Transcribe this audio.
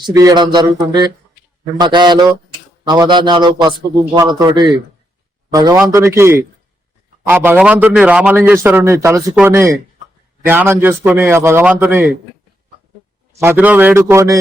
తీయడం జరుగుతుంది. నిమ్మకాయలు, నవధాన్యాలు, పసుపు కుంకుమలతోటి భగవంతునికి, ఆ భగవంతుని రామలింగేశ్వరుని తలుచుకొని ధ్యానం చేసుకొని ఆ భగవంతుని మదిలో వేడుకొని.